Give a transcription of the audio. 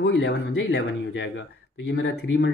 वो 11 1 11 ही हो जाएगा। तो ये मेरा 3।